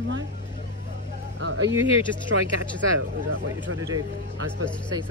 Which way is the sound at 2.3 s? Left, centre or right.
Right.